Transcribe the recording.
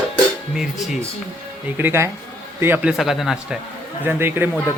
मिरची. इकडे काय ते आपले सकाळचा नाश्ता आहे. त्याच्यानंतर इकडे मोदक.